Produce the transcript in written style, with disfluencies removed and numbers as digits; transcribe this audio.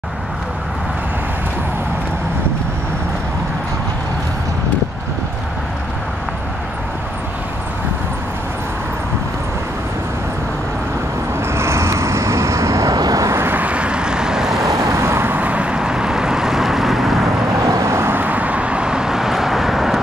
(no speech)